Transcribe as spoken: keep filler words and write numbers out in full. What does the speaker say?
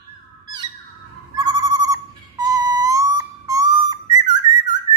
(no speech)